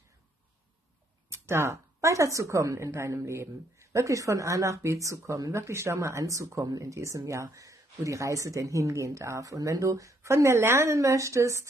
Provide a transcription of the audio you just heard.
Da weiterzukommen in deinem Leben, wirklich von A nach B zu kommen, wirklich da mal anzukommen in diesem Jahr, wo die Reise denn hingehen darf. Und wenn du von mir lernen möchtest,